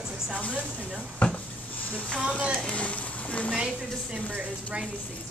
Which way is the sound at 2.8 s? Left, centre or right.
Left.